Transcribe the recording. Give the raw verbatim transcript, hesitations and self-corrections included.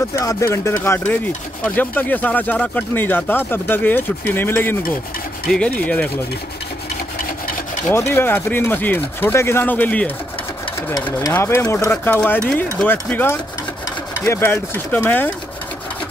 आधे घंटे से काट रहे हैं जी, और जब तक ये सारा चारा कट नहीं जाता तब तक ये छुट्टी नहीं मिलेगी इनको। ठीक है जी, ये देख लो जी, बहुत ही बेहतरीन मशीन छोटे किसानों के लिए। ये देख लो, यहाँ पे मोटर रखा हुआ है जी दो एच पी का, ये बेल्ट सिस्टम है।